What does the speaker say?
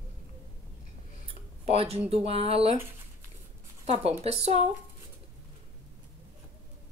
Podem doá-la. Tá bom, pessoal?